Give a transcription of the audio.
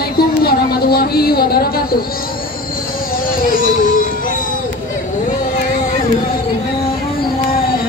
Assalamualaikum warahmatullahi wabarakatuh.